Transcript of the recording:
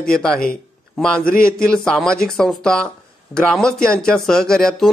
येत आहे. मांजरी येथील सामाजिक संस्था, ग्रामस्थ यांच्या सहकार्यातून.